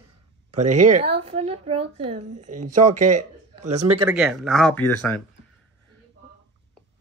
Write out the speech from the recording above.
Put it here. Elephant is broken. It's okay. Let's make it again. I'll help you this time.